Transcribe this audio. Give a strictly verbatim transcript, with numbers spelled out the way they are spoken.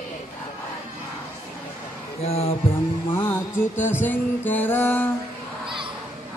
Yeah Brahmachyuta Shankara.